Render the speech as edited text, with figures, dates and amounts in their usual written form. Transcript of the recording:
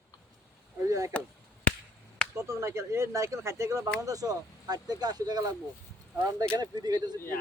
ওই যে নারকেল, কত নারকেল, এই নারকেল খাইতে গেলে বাংলাদেশও 60 থেকে 80 টাকা লাগবো, আর আমরা এখানে ফ্রি খাইতেছি।